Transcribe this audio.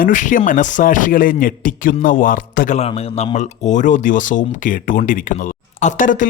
മനുഷ്യ മനസ്സാക്ഷികളെ ഞെട്ടിക്കുന്ന വാർത്തകളാണ് നമ്മൾ ഓരോ ദിവസവും കേട്ടുകൊണ്ടിരിക്കുന്നത്. അത്തരത്തിൽ